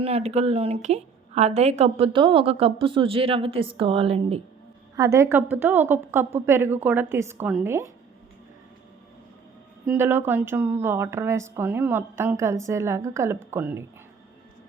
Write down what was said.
అటుకుల్లోనికి అదే కప్పుతో ఒక కప్పు సూజీ రవ్వ తీసుకోవాలండి. అదే కప్పుతో ఒక కప్పు పెరుగు కూడా తీసుకోండి. ఇందులో కొంచెం వాటర్ వేసుకొని మొత్తం కలిసేలాగా కలుపుకోండి.